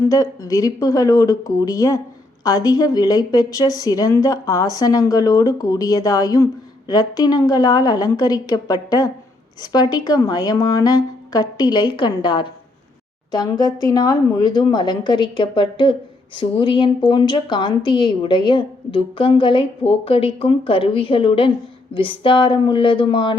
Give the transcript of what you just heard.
விரிப்புகளோடு கூடிய அதிக விலை பெற்ற சிறந்த ஆசனங்களோடு கூடியதாயும் இரத்தினங்களால் அலங்கரிக்கப்பட்ட ஸ்படிகமயமான கட்டிலைக் கண்டார். தங்கத்தினால் முழுதும் அலங்கரிக்கப்பட்டு சூரியன் போன்ற காந்தியை உடைய துக்கங்களைப் போக்கடிக்கும் கருவிகளுடன் விஸ்தாரமுள்ளதுமான.